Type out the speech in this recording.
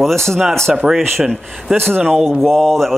Well, this is not separation. This is an old wall that was